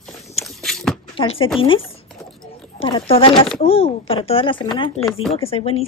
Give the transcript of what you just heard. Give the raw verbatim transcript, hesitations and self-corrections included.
Calcetines para todas las, uh, para todas las semanas. Les digo que soy buenísima.